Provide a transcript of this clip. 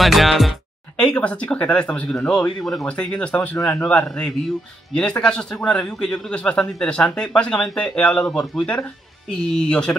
Mañana. Hey, ¿qué pasa, chicos? ¿Qué tal? Estamos aquí en un nuevo vídeo y bueno, como estáis viendo, estamos en una nueva review. Y en este caso os traigo una review que yo creo que es bastante interesante. Básicamente he hablado por Twitter y os he